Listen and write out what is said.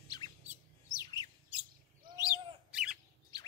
(no speech)